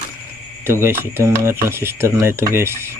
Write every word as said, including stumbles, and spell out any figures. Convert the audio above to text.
Ito guys, itong mga transistor na ito guys.